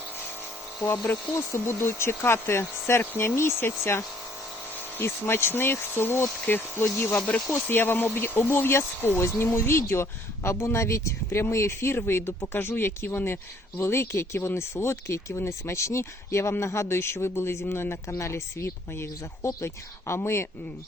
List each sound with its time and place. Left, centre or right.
1.1 s speech: left
1.5 s speech: left